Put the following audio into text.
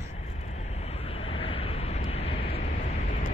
(no speech)